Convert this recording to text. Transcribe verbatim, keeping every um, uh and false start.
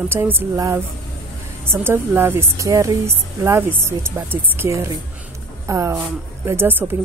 Sometimes love sometimes love is scary. Love is sweet, but it's scary. Um, we're just hoping.